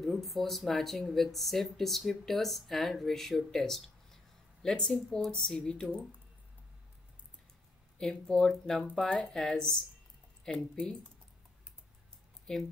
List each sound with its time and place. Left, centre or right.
0.0 s speech: centre
8.0 s speech: centre
12.5 s speech: centre